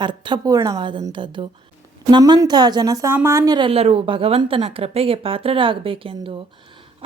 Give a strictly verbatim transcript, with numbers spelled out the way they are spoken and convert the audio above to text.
ಅರ್ಥಪೂರ್ಣವಾದಂಥದ್ದು. ನಮ್ಮಂಥ ಜನಸಾಮಾನ್ಯರೆಲ್ಲರೂ ಭಗವಂತನ ಕೃಪೆಗೆ ಪಾತ್ರರಾಗಬೇಕೆಂದು.